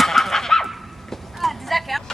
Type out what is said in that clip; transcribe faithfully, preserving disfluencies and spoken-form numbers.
Uh, does that count?